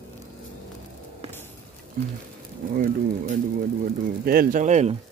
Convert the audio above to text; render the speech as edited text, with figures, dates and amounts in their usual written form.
Waduh, waduh, waduh, waduh. Kel, cakal.